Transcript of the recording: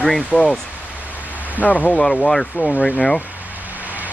Green Falls. Not a whole lot of water flowing right now.